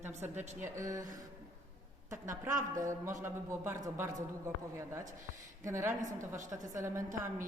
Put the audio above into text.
Witam serdecznie. Tak naprawdę można by było bardzo, bardzo długo opowiadać. Generalnie są to warsztaty z elementami.